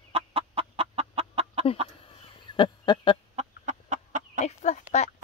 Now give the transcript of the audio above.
Hey, Fluff Butt.